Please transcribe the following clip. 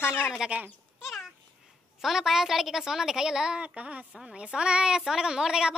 खान में जाके सोना पाया उस लड़की को, सोना दिखाइए ला, कहाँ सोना? ये सोना है, ये सोने को मोड़ देगा।